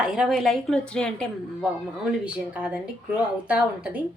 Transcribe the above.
20 లైకులు వచ్చినాయి అంటే మామూలు విషయం కాదండి, గ్రో అవుతూ ఉంటుంది.